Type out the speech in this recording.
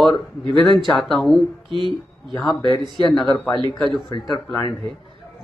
और निवेदन चाहता हूं कि यहाँ बैरसिया नगर पालिका जो फिल्टर प्लांट है।